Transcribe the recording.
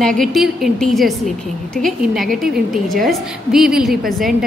Negative integers लिखेंगे, ठीक है। In negative integers we will represent the